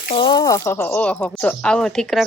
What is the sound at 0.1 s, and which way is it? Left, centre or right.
Speech, centre.